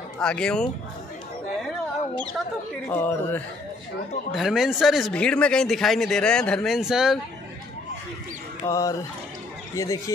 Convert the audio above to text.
आगे हूँ। और धर्मेंद्र सर इस भीड़ में कहीं दिखाई नहीं दे रहे हैं, धर्मेंद्र सर। और ये देखिए।